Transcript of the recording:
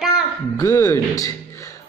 Good.